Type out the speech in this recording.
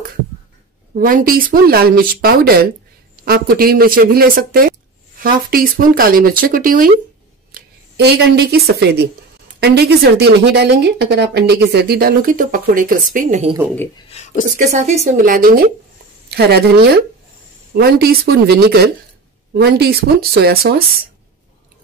1 teaspoon लाल मिर्च powder, आप कुटी हुई मिर्चें भी ले सकते हैं, हाफ टी स्पून काली मिर्चें कुटी हुई, एक अंडे की सफेदी। अंडे की जर्दी नहीं डालेंगे, अगर आप अंडे की जर्दी डालोगे तो पकौड़े क्रिस्पी नहीं होंगे। उसके साथ ही इसमें मिला देंगे हरा धनिया, 1 teaspoon vinegar, 1 teaspoon soya sauce।